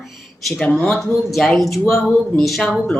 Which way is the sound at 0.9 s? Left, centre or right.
Centre.